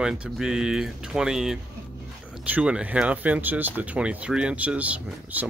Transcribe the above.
Going to be 22.5 inches to 23 inches.